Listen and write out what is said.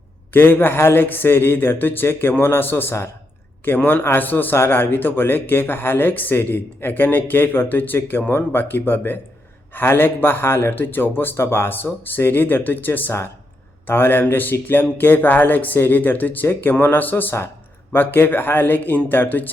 কেইফ হালেক সেরিদ অর্থ হচ্ছে কেমন আছো স্যার। কেমন আছো স্যার আরবিতে বলে কেফ হালেক সেরিদ। এখানে কেফ অর্থ হচ্ছে কেমন বা কিভাবে, হালেক বা হাল অর্থ হচ্ছে অবস্থা বা আসো, সেরিদ অর্থ হচ্ছে স্যার। তাহলে আমরা শিখলাম কেফ হালেক সেরিদ অর্থ হচ্ছে কেমন আছো স্যার, বা কেফ হালেক ইনতা অর্থ হচ্ছে।